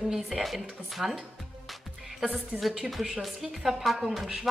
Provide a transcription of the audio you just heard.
Irgendwie sehr interessant. Das ist diese typische Sleek-Verpackung in Schwarz.